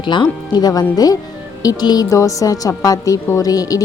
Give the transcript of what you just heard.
இதை வந்து இட்லி, தோசை, சப்பாத்தி, பூரி,